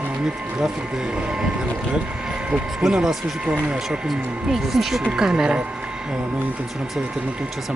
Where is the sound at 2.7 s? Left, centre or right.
Centre.